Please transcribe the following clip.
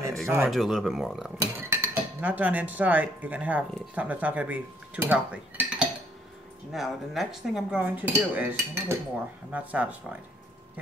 You're going to want to do a little bit more on that one. Not done inside, you're going to have something that's not going to be too healthy. Now, the next thing I'm going to do is a little bit more. I'm not satisfied.